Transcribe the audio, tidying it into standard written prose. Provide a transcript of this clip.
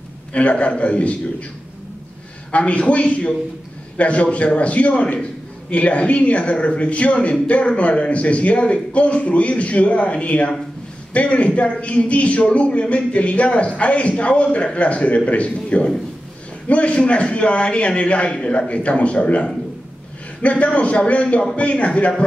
En la Carta 18. A mi juicio, las observaciones y las líneas de reflexión en torno a la necesidad de construir ciudadanía deben estar indisolublemente ligadas a esta otra clase de precisiones. No es una ciudadanía en el aire la que estamos hablando. No estamos hablando apenas de la